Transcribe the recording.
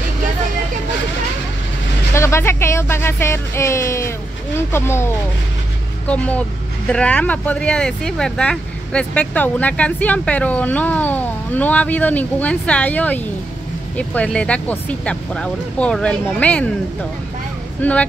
Lo que pasa es que ellos van a hacer un como drama, podría decir, ¿verdad? Respecto a una canción, pero no ha habido ningún ensayo y pues le da cosita por el momento. No.